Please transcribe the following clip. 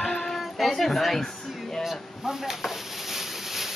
Those are nice. Yeah.